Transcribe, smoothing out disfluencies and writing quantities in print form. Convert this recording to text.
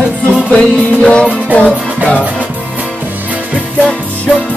Pennsylvania polka. The ketchup.